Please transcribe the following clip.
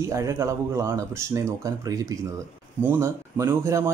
ഈ അഴകളവുകളാണ് പുരുഷനെ നോക്കാൻ പ്രേരിപ്പിക്കുന്നത്. 3. മനോഹരമായ.